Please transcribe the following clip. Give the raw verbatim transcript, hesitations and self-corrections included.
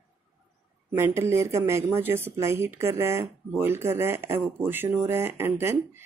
Mental layer का magma जो है सप्लाई हीट कर रहा है, बॉयल कर रहा है, एवोपोरेशन हो रहा है एंड then.